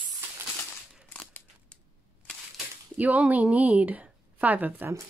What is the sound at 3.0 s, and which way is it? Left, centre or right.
A woman's voice, right.